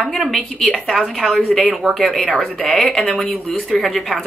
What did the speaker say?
I'm gonna make you eat 1,000 calories a day and work out 8 hours a day, and then when you lose 300 pounds